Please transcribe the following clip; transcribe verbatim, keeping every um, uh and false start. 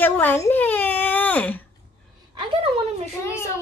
Trong ảnh ha. I kinda want to measure myself.